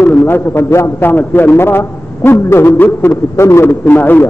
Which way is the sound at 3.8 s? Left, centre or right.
Left.